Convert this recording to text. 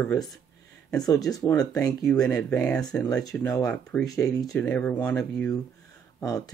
And so just want to thank you in advance and let you know I appreciate each and every one of you.